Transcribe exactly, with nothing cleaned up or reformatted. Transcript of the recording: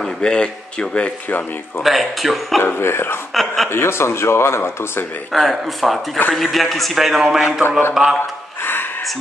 Vecchio, vecchio amico. Vecchio. È vero. Io sono giovane, ma tu sei vecchio. Eh, infatti, i capelli bianchi si vedono, aumentano la barba. Si